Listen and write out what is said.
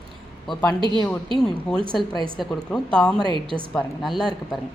ஒரு பண்டிகையை ஒட்டி உங்களுக்கு ஹோல்சேல் ப்ரைஸில் கொடுக்குறோம். தாமரை எட்ஜஸ் பாருங்கள், நல்லா இருக்குது பாருங்கள்.